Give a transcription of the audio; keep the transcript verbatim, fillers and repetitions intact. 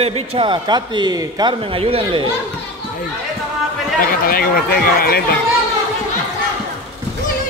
Bicha, Katy, Carmen, ayúdenle. Ay, la que como esté, cámara lenta.